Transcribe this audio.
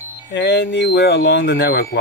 Anywhere along the network.